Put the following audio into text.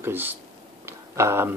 Because